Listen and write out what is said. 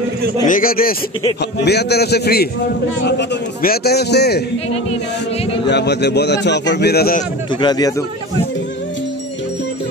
Mega dress मेरा तरफ से फ्री, मेरा तरफ से। या मतलब बहुत अच्छा ऑफर मिला था, ठुकरा दिया तुम।